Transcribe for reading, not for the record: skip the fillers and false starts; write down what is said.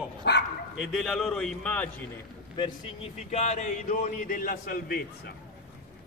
E della loro immagine per significare i doni della salvezza.